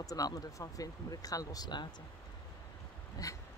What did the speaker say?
Wat een ander ervan vindt, moet ik gaan loslaten.